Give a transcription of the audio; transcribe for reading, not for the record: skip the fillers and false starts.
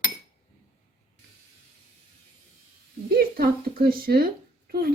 Bir tatlı kaşığı tuzlu.